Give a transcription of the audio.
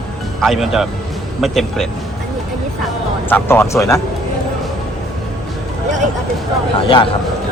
ไอมันจะไม่เต็มเกล็ด อันนี้สามตอน สามตอนสวยนะ แล้วอีกอันเป็นกล่อง หายากครับ